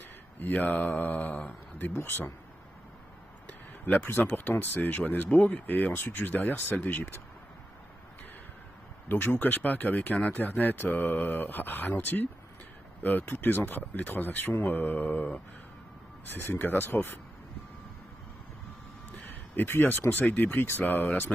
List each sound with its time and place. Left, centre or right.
0.4 s speech: left
2.0 s speech: left
3.4 s speech: left
9.1 s speech: left
16.3 s speech: left
19.5 s speech: left
20.6 s speech: left